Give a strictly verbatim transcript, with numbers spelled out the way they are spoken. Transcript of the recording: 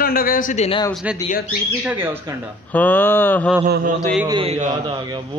अंडा कैसे देना है? उसने दिया, टूट नहीं था गया उसका अंडा? हाँ हाँ हाँ हाँ तो एक हाँ, याद आ गया वो।